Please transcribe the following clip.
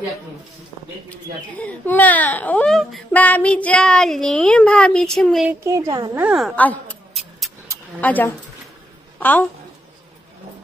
मैं ओ भाभी जा रही है, भाभी से मिलके जाना। आ जाओ, आओ।